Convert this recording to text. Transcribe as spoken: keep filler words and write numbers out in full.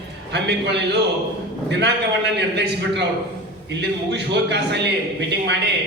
ಹಮ್ಮಿಕೊಳ್ಳಲು ದಿನಾಂಕವನ್ನು ನಿರ್ಧರಿಸಿಬಿಟ್ರು ಅವರು. ಇಲ್ಲಿಂದ ಮುಗಿಸಿ ಹೋಗಿ ಕಾಸಲ್ಲಿ ಮೀಟಿಂಗ್ ಮಾಡಿ.